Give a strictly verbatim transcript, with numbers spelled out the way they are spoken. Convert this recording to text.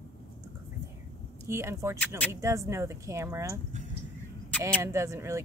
Look over there. He unfortunately does know the camera and doesn't really